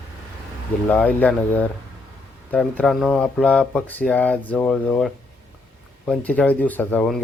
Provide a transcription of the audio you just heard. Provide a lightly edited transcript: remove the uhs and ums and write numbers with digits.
जिल्हा अहिल्यानगर. तर मित्रांनो, आपला पक्षी आज जवळजवळ 45 दिवसाचा होऊन.